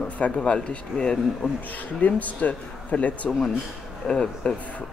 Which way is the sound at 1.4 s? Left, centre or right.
Left.